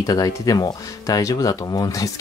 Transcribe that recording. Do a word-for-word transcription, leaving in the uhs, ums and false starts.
いただいてても大丈夫だと思うんです。